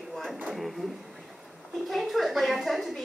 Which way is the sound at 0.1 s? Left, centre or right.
Centre.